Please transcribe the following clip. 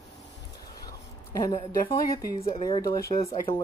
And definitely get these. They are delicious. I can